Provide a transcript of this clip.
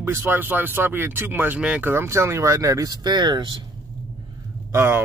Be swiping too much, man, because I'm telling you right now, these fares,